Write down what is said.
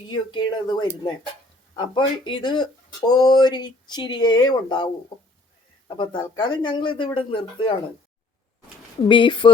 ഒക്കെയാണ് ഇത് വരുന്നത്. അപ്പോൾ ഇത് ഒരിച്ചിരിയേ ഉണ്ടാവൂ. അപ്പോൾ തൽക്കാലം ഞങ്ങളിതിവിടെ നിർത്തുകയാണ്. ബീഫ്.